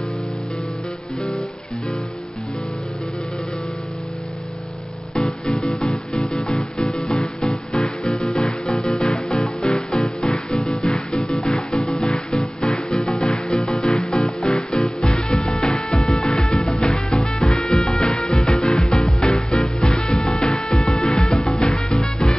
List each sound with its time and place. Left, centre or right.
5.2 s music: centre
6.1 s music: centre
8.3 s music: centre
14.4 s music: centre
14.8 s music: centre
16.3 s music: centre
21.1 s music: centre